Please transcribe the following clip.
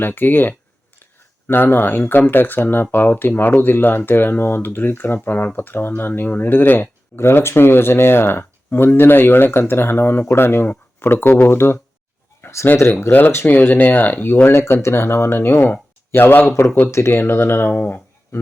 ಇಲಾಖೆಗೆ ನಾನು ಇನ್ಕಮ್ ಟ್ಯಾಕ್ಸನ್ನು ಪಾವತಿ ಮಾಡುವುದಿಲ್ಲ ಅಂತೇಳಿ ಅನ್ನುವ ಒಂದು ದೃಢೀಕರಣ ಪ್ರಮಾಣ ಪತ್ರವನ್ನು ನೀವು ನೀಡಿದರೆ, ಗೃಹಲಕ್ಷ್ಮಿ ಯೋಜನೆಯ ಮುಂದಿನ ಏಳನೇ ಕಂತಿನ ಹಣವನ್ನು ಕೂಡ ನೀವು ಪಡ್ಕೋಬಹುದು. ಸ್ನೇಹಿತರೆ, ಗೃಹಲಕ್ಷ್ಮಿ ಯೋಜನೆಯ ಏಳನೇ ಕಂತಿನ ಹಣವನ್ನು ನೀವು ಯಾವಾಗ ಪಡ್ಕೋತೀರಿ ಅನ್ನೋದನ್ನು ನಾವು.